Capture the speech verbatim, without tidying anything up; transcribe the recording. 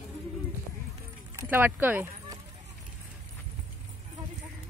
ఇట్లా పట్టుకోవి.